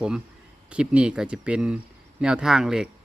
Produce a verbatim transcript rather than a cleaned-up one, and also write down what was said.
ผมคลิปนี้ก็จะเป็นแนวทางเลข